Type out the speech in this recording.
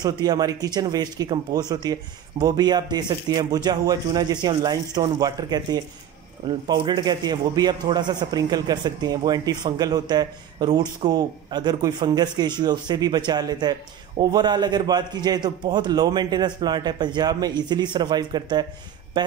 होती है, हमारी किचन वेस्ट की कंपोस्ट होती है, वो भी आप दे सकती हैं। बुझा हुआ चूना जिसे हम लाइमस्टोन वाटर कहते हैं, पाउडर कहते हैं, वो भी आप थोड़ा सा स्प्रिंकल कर सकते हैं। वो एंटी फंगल होता है, रूट्स को अगर कोई फंगस के इशू है उससे भी बचा लेता है। ओवरऑल अगर बात की जाए तो बहुत low maintenance plant है, पंजाब में इजीली सर्वाइव करता है।